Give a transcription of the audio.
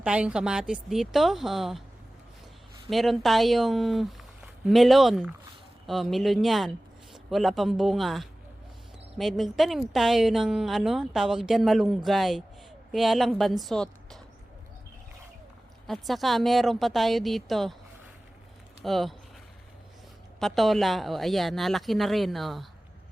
Tayong kamatis dito. Oh. Meron tayong melon. Oh, melon yan. Wala pang bunga. May nagtanim tayo ng ano, tawag dyan malunggay. Kaya lang bansot. At saka meron pa tayo dito. Oh. Patola. Oh, ayan, nalaki na rin. Oh.